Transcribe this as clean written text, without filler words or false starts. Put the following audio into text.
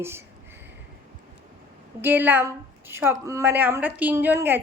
গেলাম সব, মানে আমরা তিনজন গেছি।